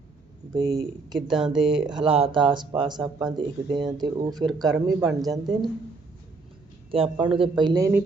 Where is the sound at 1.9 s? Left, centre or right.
Right.